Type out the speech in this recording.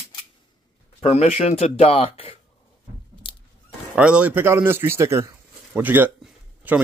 Permission to dock. All right, Lily, pick out a mystery sticker. What'd you get?